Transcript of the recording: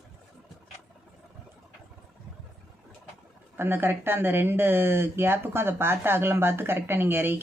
அந்த கரெக்டாக அந்த ரெண்டு கேப்புக்கும் அதை பார்த்து அகலம் பார்த்து கரெக்டாக நீங்கள் இறக்கி.